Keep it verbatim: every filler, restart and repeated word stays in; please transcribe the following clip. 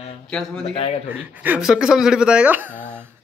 क्या समझ गया? बताएगा थोड़ी। सबके सामने थोड़ी बताएगा। हाँ।